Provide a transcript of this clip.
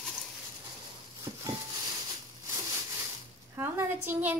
好，那在今天。